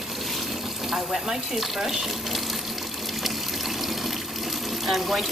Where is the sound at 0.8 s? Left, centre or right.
Centre.